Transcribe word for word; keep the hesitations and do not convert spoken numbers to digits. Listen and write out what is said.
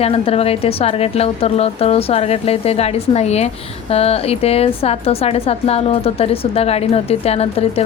त्यानंतर बघा, इथे स्वारगेटला उतरलो तर स्वारगेटला इथे गाडीच नाही आहे. इथे सात साडेसातला आलो होतो तरीसुद्धा गाडी नव्हती. त्यानंतर इथे.